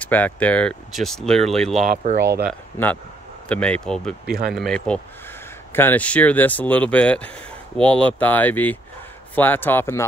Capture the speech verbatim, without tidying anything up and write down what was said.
Back there, just literally lopper all that, not the maple, but behind the maple. Kind of shear this a little bit, wall up the ivy, flat topping the